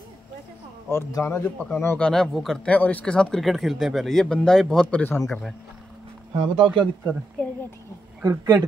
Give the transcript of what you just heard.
और दाना जो पकाना वकाना है वो करते हैं और इसके साथ क्रिकेट खेलते हैं पहले। ये बंदा ये बहुत परेशान कर रहा है। हाँ बताओ क्या दिक्कत है? क्रिकेट।